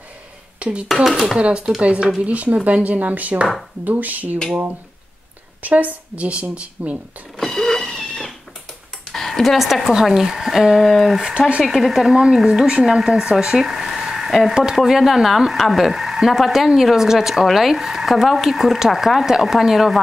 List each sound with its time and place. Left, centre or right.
0.6 s speech: right
0.8 s speech: centre
1.8 s a woman's voice: right
5.6 s a woman's voice: right
7.3 s cat: centre
9.1 s speech: centre
10.9 s speech: centre
11.1 s speech: centre
11.6 s a woman's voice: centre; by 12.8 s right
12.8 s speech: centre